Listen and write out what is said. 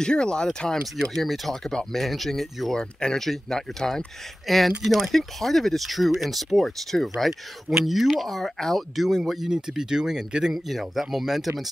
You hear a lot of times, you'll hear me talk about managing your energy, not your time. And I think part of it is true in sports too, right? When you are out doing what you need to be doing and getting that momentum and